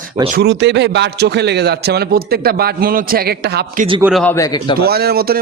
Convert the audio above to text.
ভাই শুরুতেই ভাই বাট চোখে লেগে যাচ্ছে, মানে প্রত্যেকটা বাট মনে হচ্ছে এক একটা হাফ কেজি করে হবে এক একটা বাট। দোয়ানের মতনই।